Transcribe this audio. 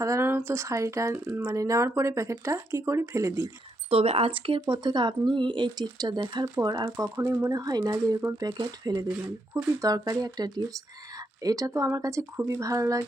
সাধারণত শাড়িটা মানে নেওয়ার পরে প্যাকেটটা কী করি, ফেলে দিই। তবে আজকের পর থেকে আপনি এই টিপসটা দেখার পর আর কখনোই মনে হয় না যে এরকম প্যাকেট ফেলে দেবেন। খুবই দরকারি একটা টিপস, এটা তো আমার কাছে খুবই ভালো লাগে।